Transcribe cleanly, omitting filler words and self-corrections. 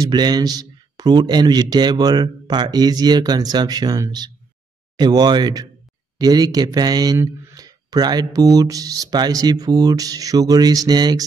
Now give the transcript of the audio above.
Blends fruit and vegetable for easier consumptions. Avoid dairy, caffeine, fried foods, spicy foods, sugary snacks.